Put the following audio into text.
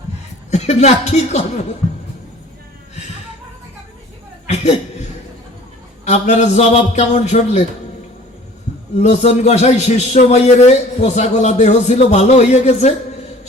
না কি করব? আপনারা জবাব কেমন শুনলেন? লোচন গোসাই শিষ্য মাইয়েরে পোষা গলা দেহ ছিল, ভালো হয়ে গেছে।